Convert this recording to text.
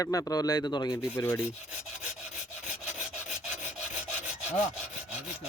ചേട്ടൻ എത്ര കൊല്ലമായി ഇത് തുടങ്ങിയിട്ട് ഈ പരിപാടി?